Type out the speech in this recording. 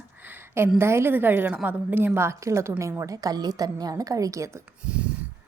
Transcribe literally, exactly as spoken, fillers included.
എന്തായാലും ഇത് കഴുകണം. അതുകൊണ്ട് ഞാൻ ബാക്കിയുള്ള തുണിയും കൂടെ കല്ലിൽ തന്നെയാണ് കഴുകിയത്.